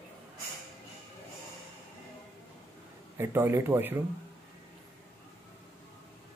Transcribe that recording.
Hey toilet washroom.